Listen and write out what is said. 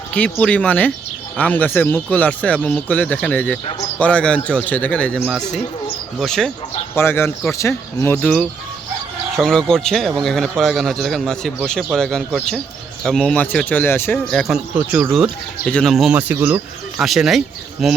কি পরিমাণে আম গাছে মুকুল আসছে এবং মুকুলে দেখেন এই যে পরাগায়ন চলছে। দেখেন এই যে মাছি বসে পরাগায়ন করছে, মধু সংগ্রহ করছে এবং এখানে পরাগায়ন হচ্ছে। দেখেন মাছি বসে পরাগায়ন করছে আর মৌমাছিও চলে আসে। এখন প্রচুর রোদ, এই জন্য মৌমাছিগুলো আসে নাই।